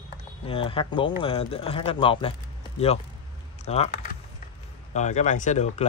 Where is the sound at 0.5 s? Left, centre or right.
Centre.